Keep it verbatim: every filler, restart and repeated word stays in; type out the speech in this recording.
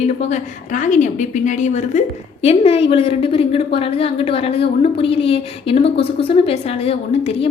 போக ராகினி அப்படியே பின்னாடியே வருது. என்ன இவளுக்கு ரெண்டு பேரும் இங்கிட்டு போகிறாளுங்க அங்கிட்டு வராளுங்க, ஒன்றும் புரியலையே, என்னமோ குசு குசுன்னு பேசுகிறாளுங்க, ஒன்றும் தெரிய.